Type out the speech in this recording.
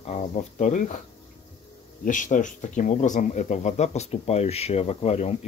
А во-вторых, я считаю, что таким образом эта вода, поступающая в аквариум